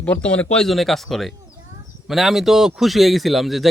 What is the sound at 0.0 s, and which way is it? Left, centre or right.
Speech, left.